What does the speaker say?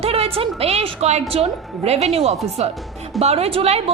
রয়েছেন বেশ কয়েকজন রেভিনিউ অফিসার। 12 জুলাই।